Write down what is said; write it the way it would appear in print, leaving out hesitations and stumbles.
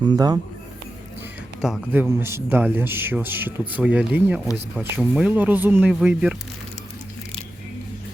Да. Так, дивимось далі, що ще тут своя лінія. Ось бачу мило, розумний вибір.